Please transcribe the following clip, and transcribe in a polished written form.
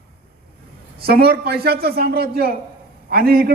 समोर पैशाचं साम्राज्य आणि इकडे.